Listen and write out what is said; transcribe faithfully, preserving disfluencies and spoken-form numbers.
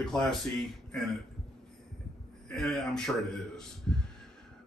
Classy, and it, and I'm sure it is.